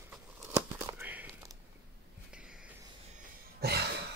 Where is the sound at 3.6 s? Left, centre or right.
Right.